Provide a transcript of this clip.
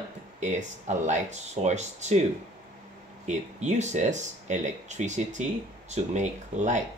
Is a light source too. It uses electricity to make light.